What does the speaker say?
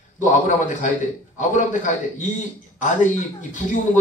너 아브라함한테 가야 돼. 아브라함한테 가야 돼. 이 안에 이 불이 오는 거.